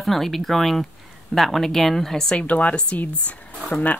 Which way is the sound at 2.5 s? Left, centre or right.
Left.